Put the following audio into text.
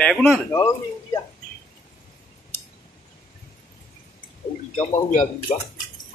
පෑගුණාද? ඔව් නේ ගියා. ඔව් නිකම්ම අහුවෙලා තිබ්බා.